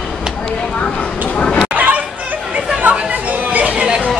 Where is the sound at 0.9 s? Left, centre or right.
Left.